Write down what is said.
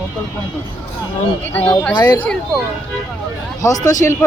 ভাইয়ের শিল্প। হস্তশিল্প।